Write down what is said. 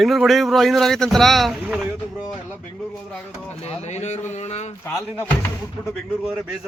ಬೆಂಗಳೂರು ಕೊಡಿ bro, 500 ಆಗೈತಂತಲ್ಲ. 550 bro, ಎಲ್ಲ ಬೆಂಗಳೂರಿಗೆ ಹೋದ್ರೆ ಆಗೋದು. ಕಾಲಿಂದ ಮೈಸೂರು ಬಿಟ್ಬಿಟ್ಟು ಬೆಂಗಳೂರಿಗೆ ಹೋದ್ರೆ ಬೇಜಾರು.